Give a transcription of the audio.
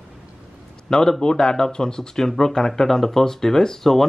Now the boAt Airdopes 161 Pro connected on the first device. So